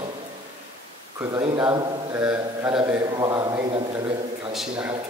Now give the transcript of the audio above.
ܟܘܕܥܝܢܐ ܓܠܒܐ ܡܘ ܥܡܝܕܢ ܕܝܠܢܐܝܬ ܕܟܥܝܫܝܢܐ ܗܪܟܐ